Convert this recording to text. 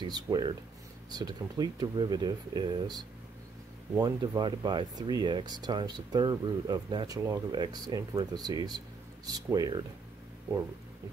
Squared. So the complete derivative is 1 divided by 3x times the third root of natural log of x in parentheses squared, or